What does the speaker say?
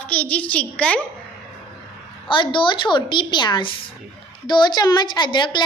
KG chicken और 2 छोटी प्याज, 2 चम्मच अदरक।